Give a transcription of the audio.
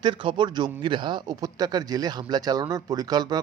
খবর, জঙ্গিরা উপত্যকার জেলে হামলা চালানোর পরিকল্পনা।